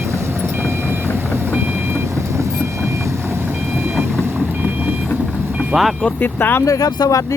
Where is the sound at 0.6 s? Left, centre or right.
Right.